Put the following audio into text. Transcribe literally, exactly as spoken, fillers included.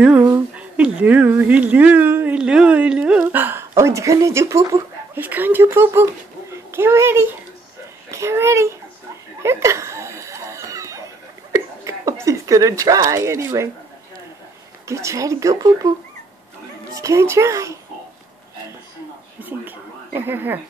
Hello, hello, hello, hello, hello. Oh, he's gonna do poo-poo. He's gonna do poo-poo. Get ready. Get ready. Here comes. Here comes. He's gonna try anyway. Gonna try to go poo-poo. He's gonna try. I think. Here, here, here.